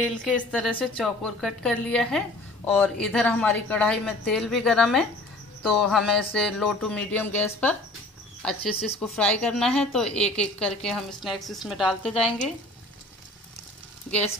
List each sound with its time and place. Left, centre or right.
0.0 s a woman's voice: centre